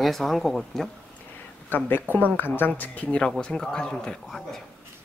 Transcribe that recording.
해서 한 거거든요. 약간 매콤한 간장치킨이라고 생각하시면 될 것 같아요.